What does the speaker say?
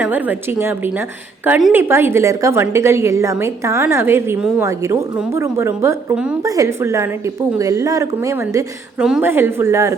Hour வச்சிங்க அப்படின்னா கண்டிப்பாக இதில் இருக்க வண்டுகள் எல்லாமே தானாகவே ரிமூவ் ஆகிரும். ரொம்ப ரொம்ப ரொம்ப ரொம்ப ஹெல்ப்ஃபுல்லான டிப்பு. உங்கள் எல்லாருக்குமே வந்து ரொம்ப ஹெல்ப்ஃபுல்லாக இருக்கும்.